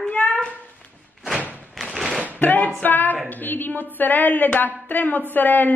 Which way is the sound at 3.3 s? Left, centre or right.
Left.